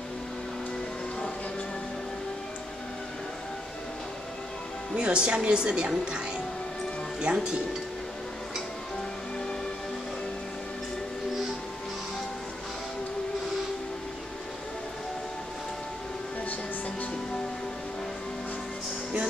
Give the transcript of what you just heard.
没有，下面是凉台、凉亭。要先申请。没有。